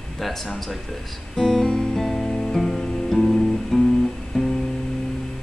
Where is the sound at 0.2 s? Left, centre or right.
Centre.